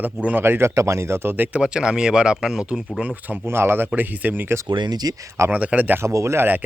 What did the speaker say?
পুরোনো গাড়িটা একটা বানিয়ে দাও। তো দেখতে পাচ্ছেন আমি এবার আপনার নতুন পুরনো সম্পূর্ণ আলাদা করে হিসেব নিকেশ করে এনেছি, আপনাদের কাছে দেখাবো বলে। আর একে।